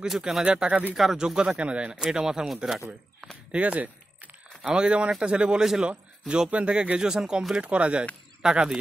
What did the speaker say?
কিছু কেনা যায়, টাকা দিয়ে কারো যোগ্যতা কেনা যায় না, এটা মাথার মধ্যে রাখবে, ঠিক আছে? আমাকে যেমন একটা ছেলে বলেছিল যে ওপেন থেকে গ্র্যাজুয়েশন কমপ্লিট করা যায় টাকা দিয়ে।